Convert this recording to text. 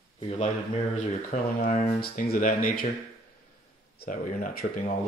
For your lighted mirrors or your curling irons, things of that nature. So that way you're not tripping all